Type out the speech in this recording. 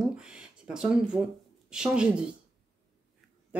Ces personnes vont changer de vie.